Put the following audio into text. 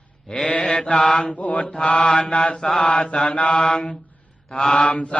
Etaṃ buddhāna sāsanaṃ. ธรรมศ